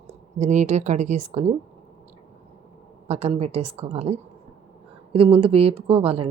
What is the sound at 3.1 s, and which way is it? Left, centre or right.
A woman's voice, right.